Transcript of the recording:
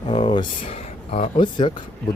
Ось. А ось як.